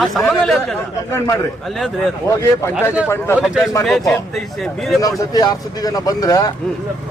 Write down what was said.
ಸಂಬಂಧ లేదు కదా. ಕಂಪ್ಲೇಂಟ್ ಮಾಡ್ರಿ. లేదు లేదు. ಹೋಗಿ ಪಂಚಾಯತಿ ಕಂಪ್ಲೇಂಟ್ ಮಾಡ್ಬೇಕು. ಇನ್ನೊಂದ್ಸತಿ ಯಾರ ಸುದ್ದಿಗನ ಬಂದ್ರೆ.